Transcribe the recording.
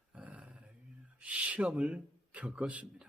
시험을 겪었습니다.